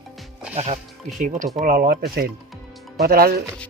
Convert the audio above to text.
นะครับอินทรีย์วัตถุของเรา100%เพราะฉะนั้น